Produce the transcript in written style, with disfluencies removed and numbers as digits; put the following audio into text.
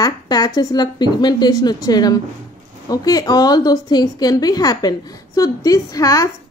Patches లాగా pigmentation వచ్చేయడం. Okay, all those things can be happen. So this has